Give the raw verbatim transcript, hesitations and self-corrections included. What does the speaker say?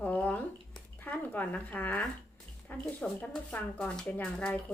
ของท่านก่อนนะคะ ท่านผู้ชมท่านผู้ฟังก่อนเป็นอย่างไร